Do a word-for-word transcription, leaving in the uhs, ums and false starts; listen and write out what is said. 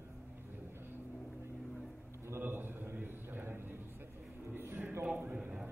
On a dans cette famille aussi Sultan.